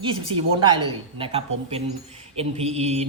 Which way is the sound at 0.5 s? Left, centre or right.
Centre.